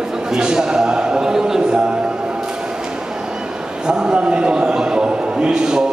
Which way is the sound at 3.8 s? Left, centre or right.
Centre.